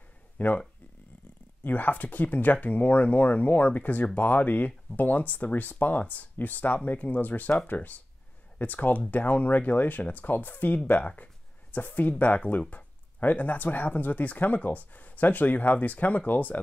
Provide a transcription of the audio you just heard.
You know, you have to keep injecting more and more and more because your body blunts the response. You stop making those receptors. It's called downregulation. It's called feedback. It's a feedback loop, right? And that's what happens with these chemicals. Essentially, you have these chemicals.